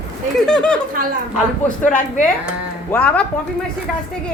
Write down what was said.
এই যে দুটো থালা। আলু পোস্ত রাখবে। ও আবার পপি মাসির কাছ থেকে।